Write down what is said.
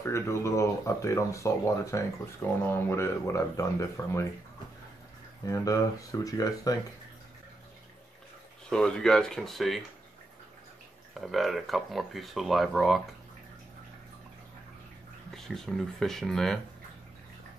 Figured do a little update on the saltwater tank, what's going on with it, what I've done differently, and see what you guys think. So as you guys can see, I've added a couple more pieces of live rock. You can see some new fish in there.